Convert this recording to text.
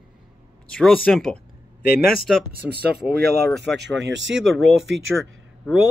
It's real simple. They messed up some stuff. Well, we got a lot of reflection on here. See the roll feature? Roll.